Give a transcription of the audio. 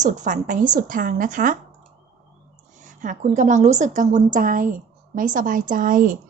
สุดฝันไปให้สุดทางนะคะ หากคุณกำลังรู้สึกกังวลใจ ไม่สบายใจ